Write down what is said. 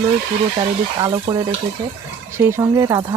পুরো চারিদিক আলো করে রেখেছে। সেই সঙ্গে রাধা।